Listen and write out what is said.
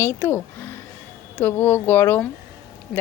নেই তো, তবুও গরম।